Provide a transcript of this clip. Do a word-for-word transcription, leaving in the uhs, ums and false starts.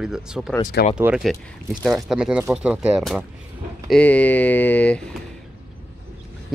Sopra l'escavatore che mi sta, sta mettendo a posto la terra. E.